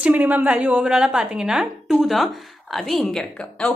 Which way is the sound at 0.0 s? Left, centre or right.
Right.